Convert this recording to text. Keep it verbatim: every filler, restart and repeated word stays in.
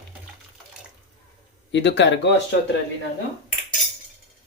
ಇದು ಕರ್ಗೋ ಅಷ್ಟೊತ್ತರಲ್ಲಿ ನಾನು.